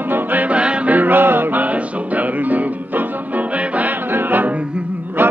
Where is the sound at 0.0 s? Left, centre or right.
Right.